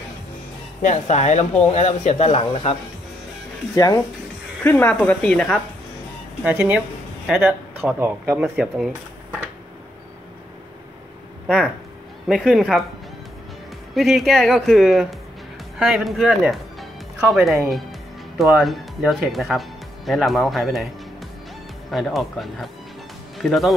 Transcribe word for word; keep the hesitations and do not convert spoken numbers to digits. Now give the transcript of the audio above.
เนี่ยสายลำโพงแอดเอาไปเสียบด้านหลังนะครับ เสียงขึ้นมาปกตินะครับ อ่าทีนี้แอดจะถอดออกแล้วมาเสียบตรงนี้ อ่าไม่ขึ้นครับ วิธีแก้ก็คือ ให้เพื่อนๆเนี่ยเข้าไปใน ตัว Realtek นะครับไหนล่ะเมาส์หายไปไหน อ่าเดี๋ยวออกก่อนนะครับ คือเราต้อง